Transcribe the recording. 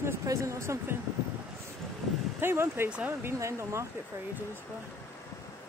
Christmas present or something. Tell you one place, I haven't been to Endell Market for ages, but.